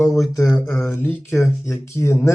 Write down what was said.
Використовуйте ліки, які не